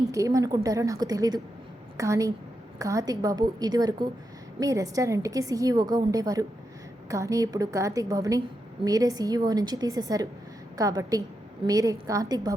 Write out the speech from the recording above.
ఇంకేమనుకుంటారో నాకు తెలీదు. కానీ కార్తిక్ బాబు ఇదివరకు మీ రెస్టారెంట్కి సీఈఓగా ఉండేవారు. కానీ ఇప్పుడు కార్తిక్ బాబుని మీరే సీఈఓ నుంచి తీసేశారు. కాబట్టి మీరే కార్తిక్ బాబు.